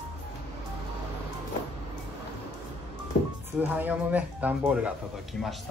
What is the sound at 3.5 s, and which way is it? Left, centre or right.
Speech, centre.